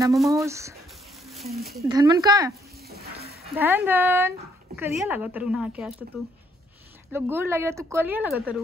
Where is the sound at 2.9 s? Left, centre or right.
Right.